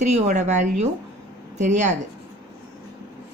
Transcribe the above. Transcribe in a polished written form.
த்ரீயோட வேல்யூ தெரியாது.